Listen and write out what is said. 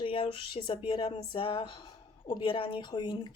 Ja już się zabieram za ubieranie choinki.